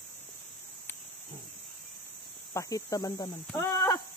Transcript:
Pahit, teman-teman.